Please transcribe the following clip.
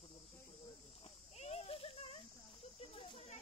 এই দুজন।